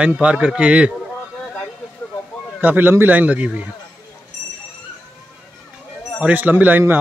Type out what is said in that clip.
Line पार करके काफ़ी लंबी लाइन लगी हुई है और इस लंबी लाइन में।